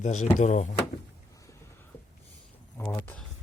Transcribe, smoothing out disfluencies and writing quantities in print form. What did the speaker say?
Держить дорогу. От.